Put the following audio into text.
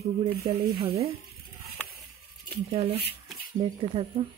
পুকুরের জলেই হবে। চলো দেখতে থাকো।